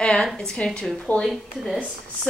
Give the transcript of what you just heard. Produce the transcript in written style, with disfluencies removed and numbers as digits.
And it's connected to a pulley to this.